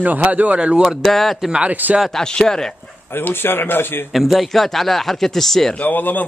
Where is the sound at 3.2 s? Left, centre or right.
Left.